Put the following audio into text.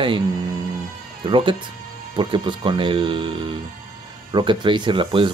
En Rocket, porque pues con el Rocket Tracer la puedes